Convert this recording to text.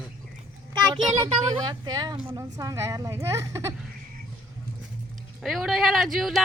काय केलं तर? वागत्या म्हणून सांगायला ग. एवढं ह्याला जीव.